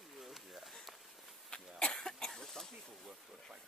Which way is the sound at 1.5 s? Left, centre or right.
Left.